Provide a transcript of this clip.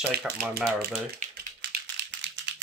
Shake up my marabou.